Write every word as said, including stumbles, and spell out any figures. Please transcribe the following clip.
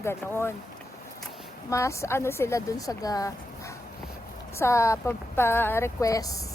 Ganon. Mas ano sila dun sa ga, sa pa, pa- request.